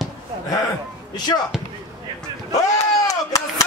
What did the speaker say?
Еще! О, красавчик!